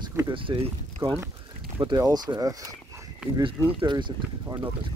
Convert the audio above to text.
As good as they come, but they also have English Bull Terriers that are not as